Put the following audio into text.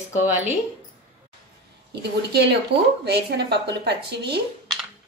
వేసుకోవాలి. ఇది ఉడికేలోపు వేరుశెనగ పప్పులు పచ్చివి.